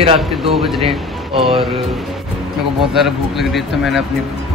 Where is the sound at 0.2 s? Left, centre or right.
Centre.